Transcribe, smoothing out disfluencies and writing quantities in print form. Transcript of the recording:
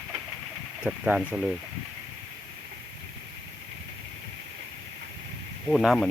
จัดการซะเลย โอ้น้ำเหมือน